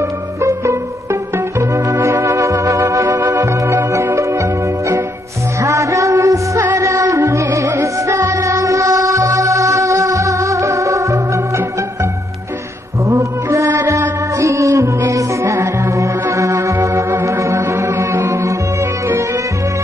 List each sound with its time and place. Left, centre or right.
0.4 s music: right
2.0 s music: right
13.5 s music: right